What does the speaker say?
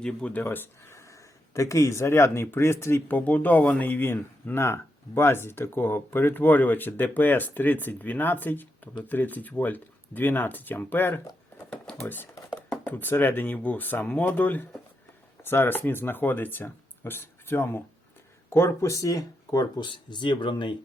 Буде ось такий зарядний пристрій. Побудований він на базі такого перетворювача DPS 3012, тобто 30 вольт 12 ампер. Ось тут всередині був сам модуль. Зараз він знаходиться ось в цьому корпусі. Корпус зібраний.